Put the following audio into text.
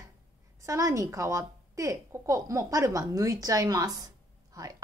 さらに変わって、ここもうパルマ抜いちゃいます。はい。